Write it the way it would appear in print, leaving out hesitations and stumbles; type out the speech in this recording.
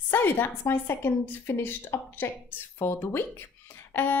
So that's my second finished object for the week.